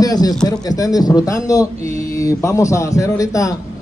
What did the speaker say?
Y espero que estén disfrutando y vamos a hacer ahorita.